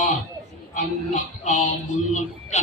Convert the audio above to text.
อันหลักตาเมืองจัน